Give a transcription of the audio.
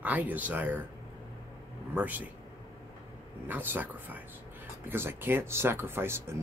I desire mercy, not sacrifice, because I can't sacrifice.